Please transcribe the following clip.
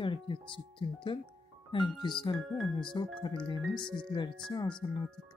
Ergen çiftinden en güzel ve en özel karelerini sizler için hazırladık.